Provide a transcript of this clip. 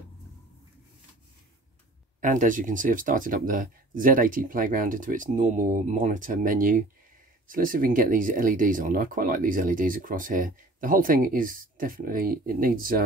And as you can see, I've started up the Z80 Playground into its normal monitor menu. So let's see if we can get these LEDs on. I quite like these LEDs across here. The whole thing is definitely, it needs